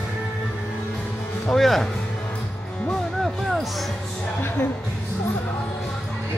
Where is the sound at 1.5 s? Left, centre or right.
Centre.